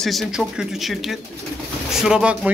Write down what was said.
Sesim çok kötü, çirkin. Kusura bakmayın.